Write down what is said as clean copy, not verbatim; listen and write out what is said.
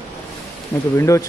మీకు విండో.